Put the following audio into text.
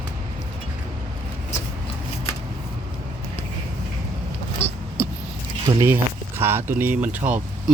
ตัวนี้ครับ ขาตัวนี้มันชอบ